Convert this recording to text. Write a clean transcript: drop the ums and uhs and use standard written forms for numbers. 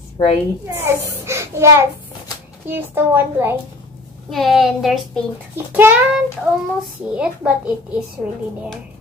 Right? Yes. Yes. Here's the one leg. And there's paint. You can't almost see it, but it is really there.